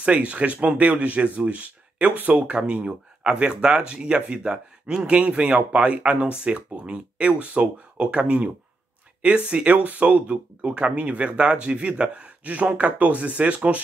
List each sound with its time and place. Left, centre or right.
0.0 s speech: right